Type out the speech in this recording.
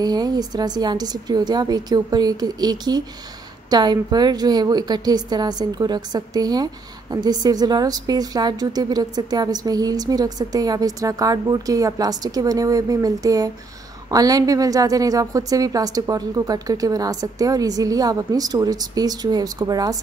हैं। इस तरह से एंटी स्लिपरी होते हैं, आप एक के ऊपर एक एक ही टाइम पर जो है वो इकट्ठे इस तरह से इनको रख सकते हैं। And this saves a lot of space। Flat जूते भी रख सकते हैं आप इसमें, हील्स भी रख सकते हैं, या फिर इस तरह कार्डबोर्ड के या प्लास्टिक के बने हुए भी मिलते हैं, ऑनलाइन भी मिल जाते हैं, नहीं तो आप खुद से भी प्लास्टिक बॉटल को कट करके बना सकते हैं और इजीली आप अपनी स्टोरेज स्पेस जो है उसको बढ़ा सकते।